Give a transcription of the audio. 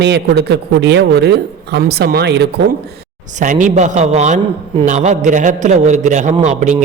கொடுக்கக்கூடிய ஒரு அம்சமாக இருக்கும். சனி பகவான் நவ கிரகத்தில் ஒரு கிரகம்.